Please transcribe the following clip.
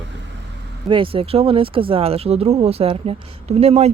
Дивися, якщо вони сказали, що до 2 серпня, то вони мають.